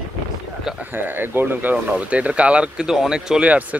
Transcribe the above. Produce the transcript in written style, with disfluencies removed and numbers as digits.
হ্যাঁ, golden colour ওড়না হবে। তো এটার কালার কিন্তু অনেক চলে আসছে।